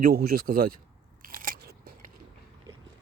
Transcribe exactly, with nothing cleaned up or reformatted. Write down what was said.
Хочу сказати.